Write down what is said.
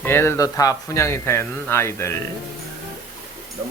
얘들도 다 분양이 된 아이들.